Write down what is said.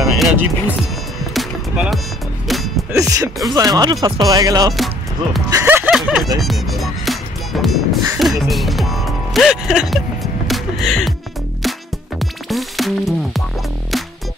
Energy Boost geballert. Ist an einem Auto fast vorbeigelaufen. So. Da hinten.